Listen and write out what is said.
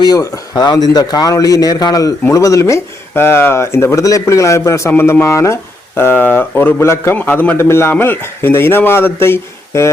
அதாவது இந்த காணொளி நேர்காணல் முழுவதிலுமே இந்த விடுதலை புலிகள் அமைப்பினர் சம்பந்தமான ஒரு விளக்கம், அது மட்டுமில்லாமல் இந்த இனவாதத்தை